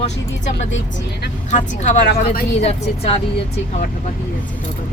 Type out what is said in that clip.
বসিয়ে দিয়েছে, আমরা দেখছি, খাচ্ছি খাবার, আমাদের দিয়ে যাচ্ছে, চা দিয়ে যাচ্ছে, খাবার টাবার দিয়ে যাচ্ছে।